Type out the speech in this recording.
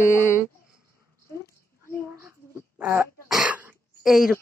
এই।